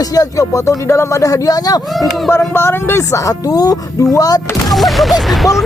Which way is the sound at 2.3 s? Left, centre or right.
Left.